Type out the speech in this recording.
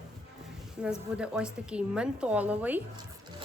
У нас буде ось такий ментоловий.